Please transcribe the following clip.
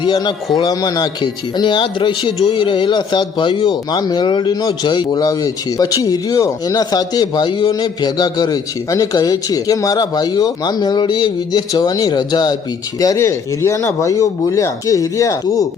હિરિયાના ખોળામાં નાખે છે અને આ દ્રશ્ય જોઈ રહેલા સાત ભાઈઓ મા મેલડીનો જય બોલાવે છે. પછી હિરિયો એના સાથે ભાઈઓને ભેગા કરે છે અને કહે છે કે મારા ભાઈઓ, મા મેલડીએ વિદેશ જવાની રજા આપી છે. ત્યારે હિરિયાના ભાઈઓ બોલ્યા કે હિરિયા, તું